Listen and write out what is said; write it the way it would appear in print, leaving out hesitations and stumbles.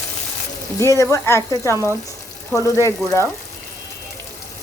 দিয়ে দেবো একটা চামচ হলুদের গুঁড়া।